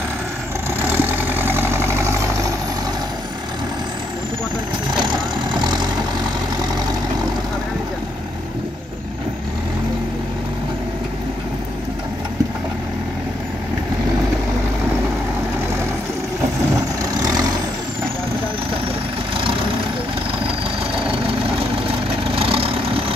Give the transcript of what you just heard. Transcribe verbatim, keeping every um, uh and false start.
ముందు మొత్తానికి.